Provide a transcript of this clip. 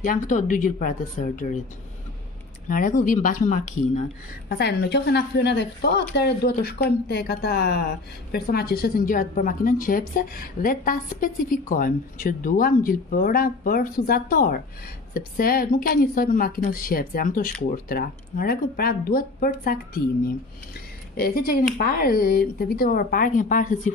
Janë këto dy gjilpërat e sergerit. Në rregull, vijnë bashkë me makinën. Pastaj, në qoftë se na thyen edhe këto, atëherë duhet të shkojmë tek ata persona që shesin gjërat për makinën qepse dhe ta specifikojmë që duam gjilpëra për suzator, sepse nuk janë njësoj me makinën qepse, janë më të shkurtra. Në rregull, pra duhet përcaktimi. Siç e keni parë, te video e parë keni parë se si.